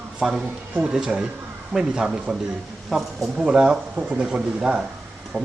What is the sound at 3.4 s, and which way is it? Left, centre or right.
A man's voice, centre.